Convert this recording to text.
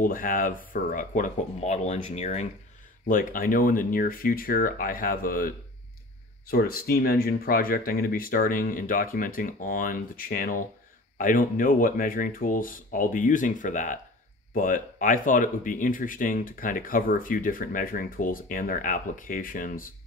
To have for quote unquote model engineering. Like, I know in the near future I have a sort of steam engine project I'm going to be starting and documenting on the channel. I don't know what measuring tools I'll be using for that, but I thought it would be interesting to kind of cover a few different measuring tools and their applications.